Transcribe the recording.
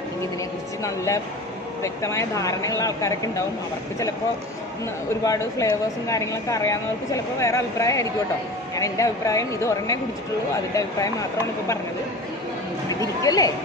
ഇനി ഇതിനെക്കുറിച്ച് നല്ല വ്യക്തമായ ധാരണയുള്ള ആൾക്കാരൊക്കെ ഉണ്ടാവും. അവർക്ക് ചിലപ്പോൾ ഒരുപാട് ഫ്ലേവേഴ്സും കാര്യങ്ങളൊക്കെ അറിയാവുന്നവർക്ക് ചിലപ്പോൾ വേറെ അഭിപ്രായമായിരിക്കും കേട്ടോ. ഞാൻ എന്റെ അഭിപ്രായം ഇത് ഒരെണ്ണേ കുടിച്ചിട്ടുള്ളൂ, അതിന്റെ അഭിപ്രായം മാത്രമാണ് ഇപ്പോൾ പറഞ്ഞത്. ഇതിരിക്കല്ലേ.